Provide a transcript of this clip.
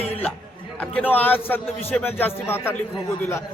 ಇಲ್ಲ. ಅದಕ್ಕೆ ನಾವು ಆ ಸಣ್ಣ ವಿಷಯ ಮೇಲೆ ಜಾಸ್ತಿ ಮಾತಾಡ್ಲಿಕ್ಕೆ ಹೋಗೋದಿಲ್ಲ.